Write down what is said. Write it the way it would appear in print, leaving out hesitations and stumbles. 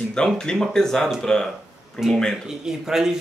Dá um clima pesado para o momento. E para